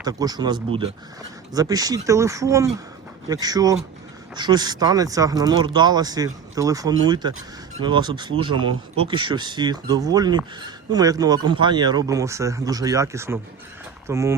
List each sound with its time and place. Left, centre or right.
0.0 s speech: centre